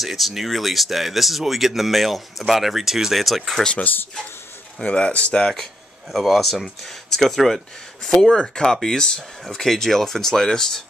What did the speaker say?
It's new release day. This is what we get in the mail about every Tuesday. It's like Christmas. Look at that stack of awesome. Let's go through it. 4 copies of Cage the Elephant's latest.